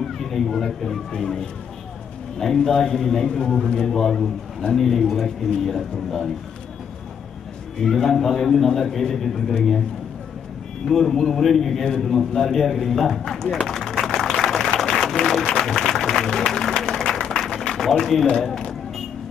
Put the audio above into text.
மூச்சினை உனக்களித்தேனே, நைந்தாயினி நைந்து போகும் என் வாழ்வும் நன்னிலை உனக்கினி எனக்கும் தானே. நீங்கள்லாம் காலையிலேருந்து நல்லா கைதட்டிட்டு இருக்கிறீங்க. இன்னொரு 3 முறை நீங்கள் கைதட்டணும். எல்லாம் ரெடியாக இருக்கிறீங்களா? வாழ்க்கையில்.